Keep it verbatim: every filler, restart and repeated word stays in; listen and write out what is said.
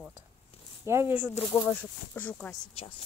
Вот. Я вижу другого жука сейчас.